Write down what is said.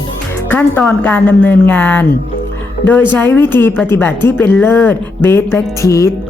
ขั้นตอนการดำเนินงาน โดยใช้วิธีปฏิบัติที่เป็นเลิศ Best Practice.